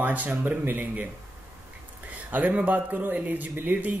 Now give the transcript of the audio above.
5 number मिलेंगे। अगर मैं बात करूं एलिजिबिलिटी।